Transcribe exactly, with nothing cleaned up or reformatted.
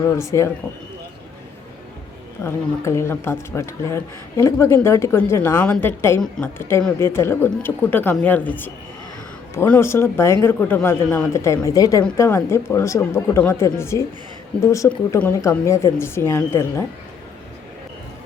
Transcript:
வரிசையாக இருக்கும். பாருங்கள், மக்கள் எல்லாம் பார்த்துட்டு பார்த்துட்டு விளையாடு. எனக்கு பார்க்க இந்த வாட்டி கொஞ்சம் நான் வந்த டைம், மற்ற டைம் எப்படியோ தெரில, கொஞ்சம் கூட்டம் கம்மியாக இருந்துச்சு. போன வருஷம்லாம் பயங்கர கூட்டமாக இருந்தது. நான் வந்த டைம் இதே டைமுக்கு தான் வந்தேன். போன வருஷம் ரொம்ப கூட்டமாக தெரிஞ்சிச்சு. இந்த வருஷம் கூட்டம் கொஞ்சம் கம்மியாக தெரிஞ்சிச்சு, ஏன்னு தெரில.